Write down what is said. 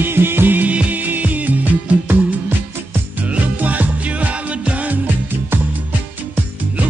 Look what you have done. Look.